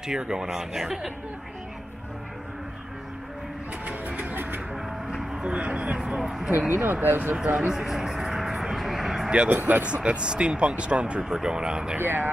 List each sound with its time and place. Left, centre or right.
0.0 s speech: centre
3.8 s speech: right
5.1 s speech: centre
6.7 s speech: right
7.4 s speech: centre
8.7 s vehicle: centre
9.5 s speech: right
9.8 s speech: right
12.0 s speech: right